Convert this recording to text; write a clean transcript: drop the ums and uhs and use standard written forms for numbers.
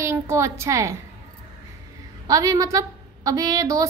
इनको अच्छा है। अभी मतलब अभी 2।